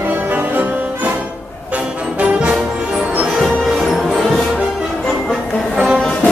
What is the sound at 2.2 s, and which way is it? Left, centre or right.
Music, right.